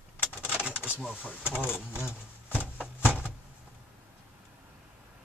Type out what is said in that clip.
Get this motherfucker closed now.